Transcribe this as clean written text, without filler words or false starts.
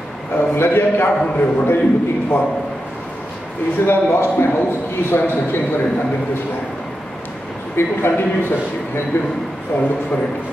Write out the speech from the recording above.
Mullaji, aap kya dhoond rahe ho? What are you looking for? He says, I lost my house key, so I am searching for it under this lamp. So people continue searching, help him look for it.